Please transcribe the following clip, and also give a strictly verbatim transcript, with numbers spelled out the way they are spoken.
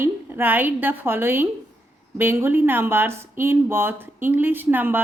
Write the following Bengali numbers in both English number.